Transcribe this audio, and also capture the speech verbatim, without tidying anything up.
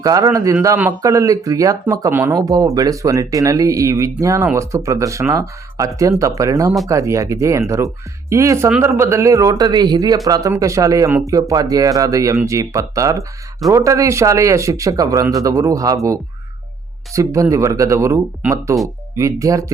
ಕಾರಣದಿಂದ ಮಕ್ಕಳಲ್ಲಿ ಕ್ರಿಯಾತ್ಮಕ ಮನೋಭಾವ ಬೆಳೆಸುವ ನಿಟ್ಟಿನಲ್ಲಿ ಈ ವಿಜ್ಞಾನ ವಸ್ತು ಪ್ರದರ್ಶನ ಅತ್ಯಂತ ಪರಿಣಾಮಕಾರಿಯಾಗಿದೆ ಎಂದರು. ಈ ಸಂದರ್ಭದಲ್ಲಿ ರೋಟರಿ ಹಿರಿಯ ಪ್ರಾಥಮಿಕ ಶಾಲೆಯ ಮುಖ್ಯೋಪಾಧ್ಯಾಯರಾದ ಎಂಜಿ ಪತ್ತಾರ್, ರೋಟರಿ ಶಾಲೆಯ ಶಿಕ್ಷಕ ವೃಂದದವರು ಹಾಗೂ ಸಿಬ್ಬಂದಿ ವರ್ಗದವರು ಮತ್ತು ವಿದ್ಯಾರ್ಥಿ.